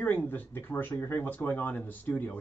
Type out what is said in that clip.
Hearing the commercial, you're hearing what's going on in the studio.